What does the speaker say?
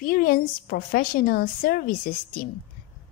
Experienced professional services team.